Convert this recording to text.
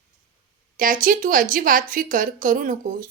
त्याची तू अजिबात फिकर करू नकोस.